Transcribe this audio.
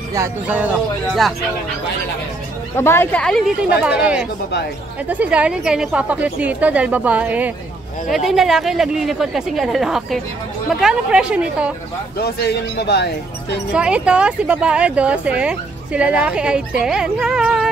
Yeah, ito sa'yo no. Yeah. Babae ka. Alin dito yung babae? Ito babae. Ito si Darling kaya nagpapakyut dito dahil babae. Ito yung lalaki naglilikot kasi nga lalaki. Magkano presyo nito? 12 yung babae. 10 So ito, si babae 12, si lalaki ay 10. Hi!